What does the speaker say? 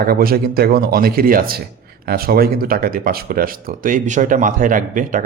টাকা পয়সা কিন্তু এখন অনেকেরই আছে, সবাই কিন্তু টাকা দিয়ে পাশ করে আসতো। তো এই বিষয়টা মাথায় রাখবে। টাকা।